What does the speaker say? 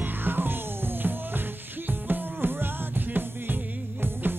Keep on rocking me.